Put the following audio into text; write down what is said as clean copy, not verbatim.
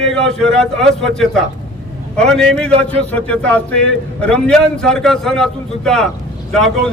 गाव शहरात अस्वच्छता, अनियमित स्वच्छता असते. रमजान सारखा सण असून सुद्धा जागो.